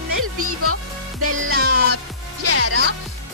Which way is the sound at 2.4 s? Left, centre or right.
Right.